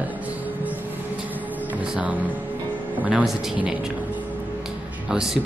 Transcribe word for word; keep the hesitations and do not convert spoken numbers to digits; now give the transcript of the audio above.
It was, um, when I was a teenager. I was super